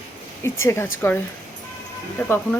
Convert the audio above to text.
ইচ্ছে কাজ করে। এটা কখনো।